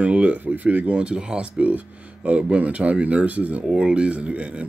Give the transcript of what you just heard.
Lyft, or you feel they going to the hospitals, women trying to be nurses and orderlies and